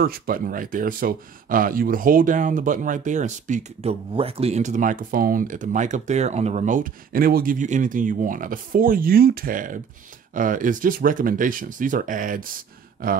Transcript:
Search button right there. So you would hold down the button right there and speak directly into the microphone at the mic up there on the remote, and it will give you anything you want. Now, the For You tab is just recommendations. These are ads.